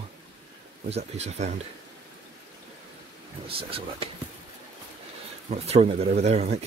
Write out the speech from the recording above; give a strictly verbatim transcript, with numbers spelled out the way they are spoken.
Where's that piece I found? Let's have a look. I'm not throwing that bit over there, I think.